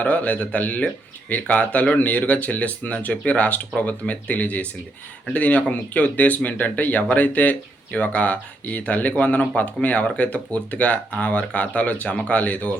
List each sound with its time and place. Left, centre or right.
0.0 s speech: left